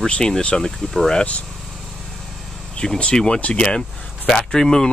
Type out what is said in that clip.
Seen this on the Cooper S. As you can see, once again, factory moon.